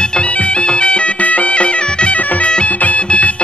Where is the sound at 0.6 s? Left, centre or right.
Left.